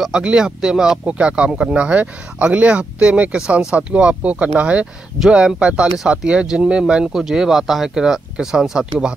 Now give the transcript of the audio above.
अगले हफ्ते में आपको क्या काम करना है, अगले हफ्ते में किसान साथियों आपको करना है जो M45 आती है, जिनमें मैनकोजेब आता है किसान साथियों।